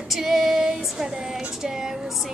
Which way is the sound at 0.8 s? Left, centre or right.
Centre.